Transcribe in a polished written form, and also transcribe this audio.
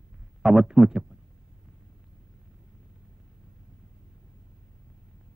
అబద్ధము చెప్పను.